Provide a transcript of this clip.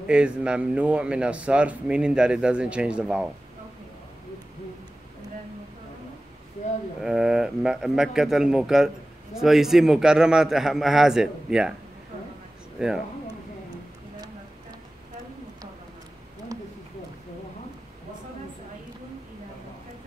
Is mamnu' min as-sarf, meaning that it doesn't change the vowel. Okay. And then Mukarrama? Makkah al-Mukarrama. So you see Mukarrama has it. Yeah. Yeah. إلى مكة المكرمة. وصل سعيد إلى مكة.